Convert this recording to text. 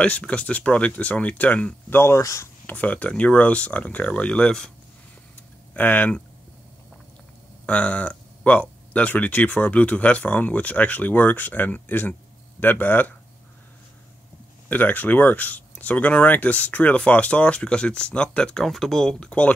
Because this product is only $10 or 10 euros, I don't care where you live. And well, that's really cheap for a Bluetooth headphone, which actually works and isn't that bad. It actually works. So we're gonna rank this 3 out of 5 stars because it's not that comfortable. The quality.